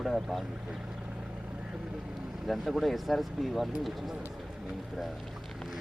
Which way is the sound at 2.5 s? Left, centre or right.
Centre.